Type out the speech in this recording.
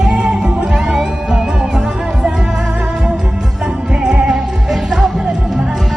ผู้เอามาเว้ามาจา ตั้งแต่เป็นสาวขึ้นมา